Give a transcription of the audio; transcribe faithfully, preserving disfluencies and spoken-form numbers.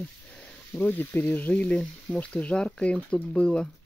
Вроде пережили. Может, и жарко им тут было.